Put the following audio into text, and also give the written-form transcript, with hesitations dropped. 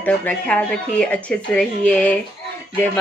तो अपना ख्याल रखिए, अच्छे से रहिए। जय।